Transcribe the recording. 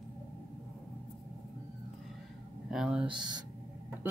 Alice.